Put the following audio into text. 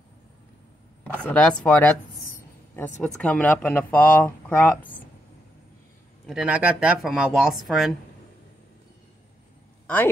So that's what's coming up in the fall crops. And then I got that from my wasp friend. I ain't